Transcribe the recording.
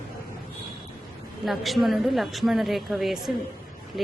లక్ష్మణుడు లక్ష్మణ రేఖ వేసి.